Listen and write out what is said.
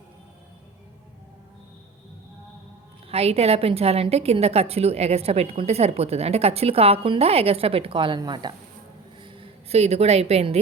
Height ఎలా పెంచాలంటే కింద ఖర్చులు ఎగస్ట్రా పెట్టుకుంటే సరిపోతుంది. అంటే ఖర్చులు కాకుండా ఎగస్ట్రా పెట్టుకోవాలన్నమాట. సో ఇది కూడా అయిపోయింది.